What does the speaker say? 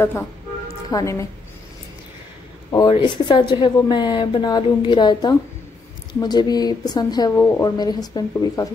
था खाने में। और इसके साथ जो है वो मैं बना लूँगी रायता, मुझे भी पसंद है वो और मेरे हस्बैंड को भी काफ़ी।